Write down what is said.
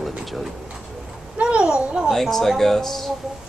Living, Jodie. Thanks, I guess.